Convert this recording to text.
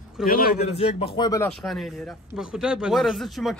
پێڵاوی دەرەجەیەک بەخوای بەلاشخانەیە لێرە. بەخودای بەلاش. وەرە زچومە.